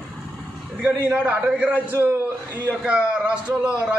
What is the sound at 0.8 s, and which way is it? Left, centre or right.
A man's voice, right.